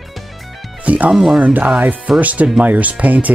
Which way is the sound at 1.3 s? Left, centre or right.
Right.